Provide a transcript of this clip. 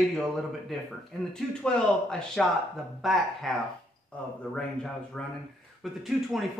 Video a little bit different. In the 212, I shot the back half of the range I was running. With the 224,